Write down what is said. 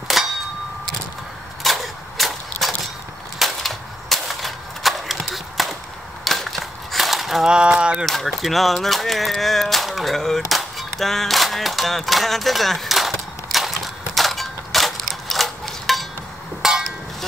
I've been working on the railroad. Dun, dun, dun, dun, dun.